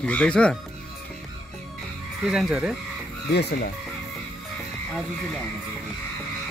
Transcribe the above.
हेर्दैछ के जान्छ अरे? DSLR आज चाहिँ ल्याउनु।